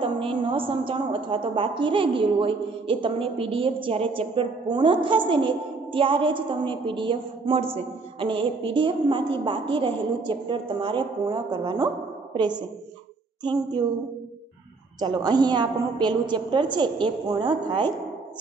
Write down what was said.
તમને ન સમજાણું અથવા તો બાકી રહી ગયું હોય એ તમને પીડીએફ જ્યારે ચેપ્ટર પૂર્ણ થશે ને ત્યારે જ તમને પીડીએફ મળશે અને એ પીડીએફમાંથી બાકી રહેલું ચેપ્ટર તમારે પૂર્ણ કરવાનું રહેશે. Thank you. ચાલો, અહીં આપણું પેલું ચેપ્ટર છે એ પૂર્ણ થાય.